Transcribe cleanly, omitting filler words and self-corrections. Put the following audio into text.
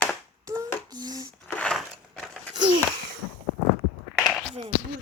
Ve.